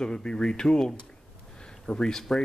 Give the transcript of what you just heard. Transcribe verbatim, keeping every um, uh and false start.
Of it be retooled or resprayed.